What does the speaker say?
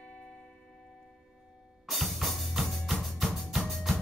(no speech)